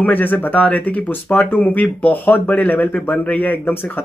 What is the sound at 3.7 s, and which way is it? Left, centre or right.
Speech, left.